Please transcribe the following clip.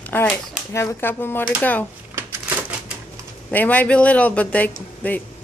All right, you have a couple more to go. They might be little, but they.